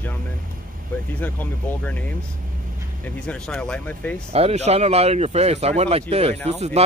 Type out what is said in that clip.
Gentlemen, but if he's going to call me vulgar names, and he's going to shine a light in my face. I didn't shine a light in your face. I went like this. This is not.